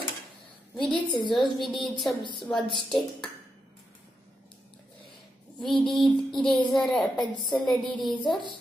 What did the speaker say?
We need scissors, we need one stick. We need eraser, a pencil and eraser.